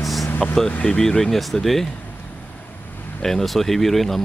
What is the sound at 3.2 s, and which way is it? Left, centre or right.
Speech, centre.